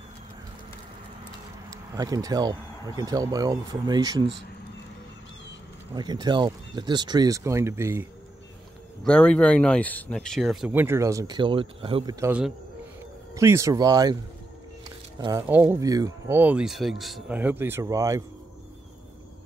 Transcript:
I can tell by all the formations. I can tell that this tree is going to be very, very nice next year if the winter doesn't kill it. I hope it doesn't. Please survive. All of you, all of these figs, I hope they survive.